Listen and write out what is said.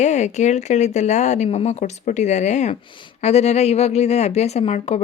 ಕೇಳಿದ್ದೆಲ್ಲ ನಿಮ್ಮಮ್ಮ ಕೊಡಿಸ್ಬಿಟ್ಟಿದ್ದಾರೆ, ಅದನ್ನೆಲ್ಲ ಇವಾಗಲಿಂದ ಅಭ್ಯಾಸ ಮಾಡ್ಕೋಬೇಡ.